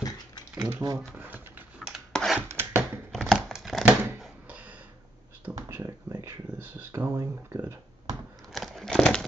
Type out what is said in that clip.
Good luck. Just double check, make sure this is going good.